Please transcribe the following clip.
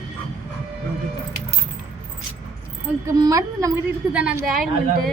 அதுக்கு மருந்து நம்மகிட்ட இருக்குது தானே அந்த ஆயில்மெண்ட்டு.